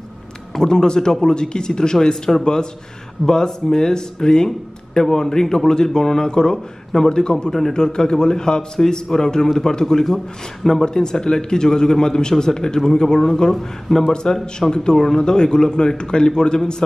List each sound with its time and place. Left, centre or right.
0.6 s a man's voice: left
10.9 s a man's voice: left
14.1 s a man's voice: left
15.0 s a man's voice: centre
15.2 s a man's voice: left